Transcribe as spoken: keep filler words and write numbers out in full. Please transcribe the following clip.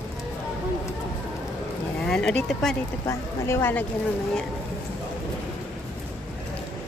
Yan. O, dito pa, dito pa. Maliwanag yan mamaya.